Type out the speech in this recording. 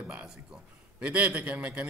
Basico. Vedete che il meccanismo